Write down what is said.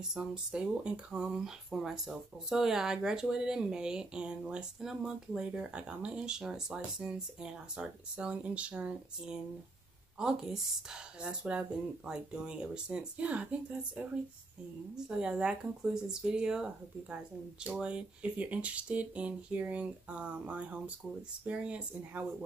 Some stable income for myself. So yeah, I graduated in May, and less than a month later, I got my insurance license and I started selling insurance in August. That's what I've been like doing ever since. Yeah, I think that's everything. So yeah, that concludes this video. I hope you guys enjoyed. If you're interested in hearing my homeschool experience and how it